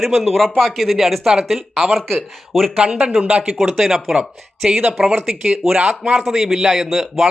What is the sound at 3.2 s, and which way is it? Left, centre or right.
Speech, right.